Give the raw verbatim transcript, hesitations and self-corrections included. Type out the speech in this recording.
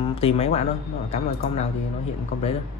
Tùy máy bạn thôi, nó cắm vào com nào thì nó hiện com đấy thôi.